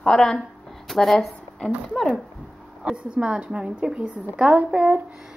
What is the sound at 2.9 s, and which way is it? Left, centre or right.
A woman's voice, right.